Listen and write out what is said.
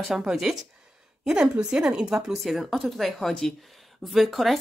Chciałam powiedzieć. 1 plus 1 i 2 plus 1. O to tutaj chodzi. W koreańskim